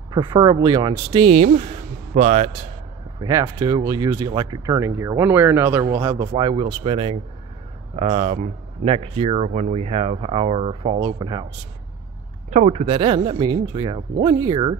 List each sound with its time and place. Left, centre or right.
0.1 s speech: centre
3.2 s speech: centre
12.4 s speech: right